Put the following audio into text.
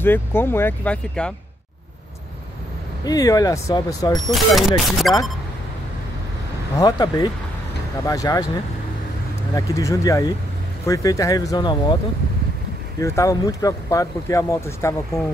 Ver como é que vai ficar. E olha só, pessoal, estou saindo aqui da Rota B, da Bajaj, né? Daqui de Jundiaí. Foi feita a revisão na moto. Eu estava muito preocupado porque a moto estava com